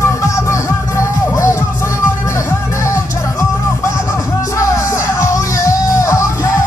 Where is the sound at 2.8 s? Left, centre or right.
Left.